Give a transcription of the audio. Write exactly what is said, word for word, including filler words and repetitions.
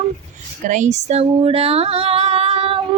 క్రైస్తవుడా.